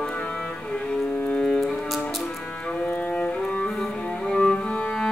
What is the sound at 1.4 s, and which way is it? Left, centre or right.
Music, centre.